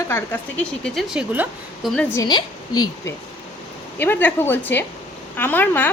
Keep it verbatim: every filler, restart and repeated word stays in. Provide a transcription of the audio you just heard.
কার কাছ থেকে শিখেছেন সেগুলো তোমরা জেনে লিখবে। এবার দেখো বলছে, আমার মা।